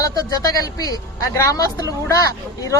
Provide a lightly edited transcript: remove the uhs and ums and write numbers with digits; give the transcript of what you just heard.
వాళ్ళతో జత కలిపి ఆ గ్రామస్తులు కూడా ఈ రోజు.